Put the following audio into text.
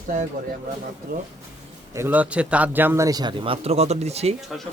টাকা করে আমরা মাত্র। এগুলো হচ্ছে তাঁত জামদানি শাড়ি, মাত্র কত দিচ্ছি?